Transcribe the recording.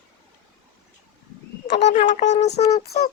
এটা দিয়ে ভালো করে মিশিয়ে নিচ্ছি।